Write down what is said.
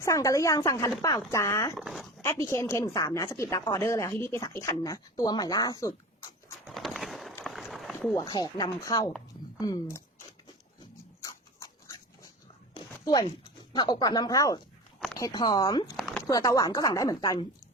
สั่งกันหรือยังสั่งทันหรือเปล่าจ๊ะ @bknk13 นะจะปิดรับออเดอร์แล้วให้รีบไปสั่งให้ทันนะ ตัวใหม่ล่าสุด ถั่วแขกนำเข้า ส่วนผักอบกรอบนำเข้า เห็ดหอมถั่วตะหวานก็สั่งได้เหมือนกัน